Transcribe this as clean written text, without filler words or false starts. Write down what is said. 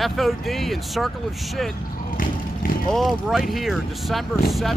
FOD and Circle of Shit, all right here, December 7th.